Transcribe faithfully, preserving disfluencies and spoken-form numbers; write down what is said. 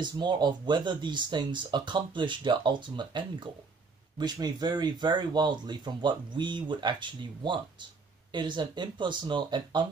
Is more of whether these things accomplish their ultimate end goal, which may vary very wildly from what we would actually want. It is an impersonal and